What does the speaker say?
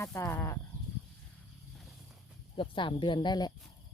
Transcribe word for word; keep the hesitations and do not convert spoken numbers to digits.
น่าจะ เกือบสามเดือนได้แล้ว